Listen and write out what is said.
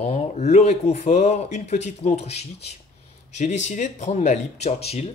Le réconfort, une petite montre chic. J'ai décidé de prendre ma Lip Churchill.